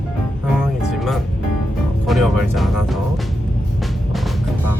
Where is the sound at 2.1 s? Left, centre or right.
Centre.